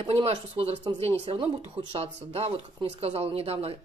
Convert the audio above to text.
Я понимаю, что с возрастом зрение все равно будет ухудшаться, да, вот как мне сказала недавно.